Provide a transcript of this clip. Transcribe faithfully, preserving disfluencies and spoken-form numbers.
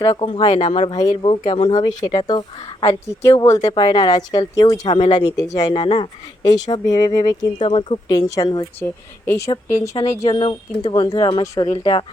রকম হয় না। আমার ভাইয়ের বউ কেমন হবে সেটা তো আর কি কেউ বলতে পারে না, আর আজকাল কেউ ঝামেলা নিতে চায় না, না। এইসব ভেবে ভেবে কিন্তু আমার খুব টেনশান হচ্ছে। এইসব টেনশানের জন্য কিন্তু বন্ধুরা আমার শরীরটা।